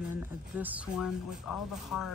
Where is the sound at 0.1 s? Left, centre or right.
Centre.